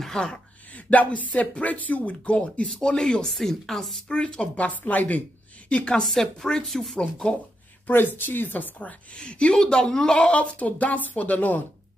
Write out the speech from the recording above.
Her that will separate you with God is only your sin and spirit of backsliding. It can separate you from God. Praise Jesus Christ. You that love to dance for the Lord.